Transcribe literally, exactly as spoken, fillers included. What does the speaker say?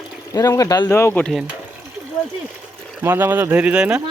এরকম করে ডাল দেওয়াও কঠিন, বলছিস। মাঝে মাঝে ধরে যায় না।